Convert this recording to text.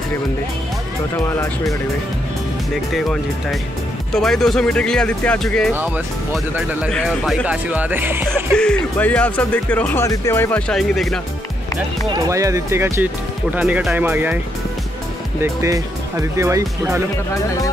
तीसरे बंदे चौथा माल लास्ट में खड़े हुए, देखते हैं कौन जीतता है। तो भाई 200 मीटर के लिए आदित्य आ चुके हैं। हाँ बस बहुत ज़्यादा डर लग रहा है और भाई का आशीर्वाद है। भाई आप सब देखते रहो, आदित्य भाई फर्स्ट आएंगे देखना। तो भाई आदित्य का चीट उठाने का टाइम आ गया है, देखते हैं। आदित्य भाई उठा लो।